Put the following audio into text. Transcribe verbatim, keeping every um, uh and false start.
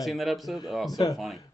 Seen that episode? Oh, so funny.